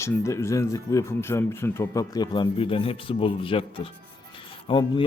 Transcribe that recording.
İçinde üzerinizdeki bu yapılmış olan bütün toprakla yapılan büyülerin hepsi bozulacaktır. Ama bunu